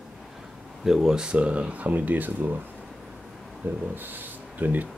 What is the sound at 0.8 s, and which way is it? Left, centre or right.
Speech, centre.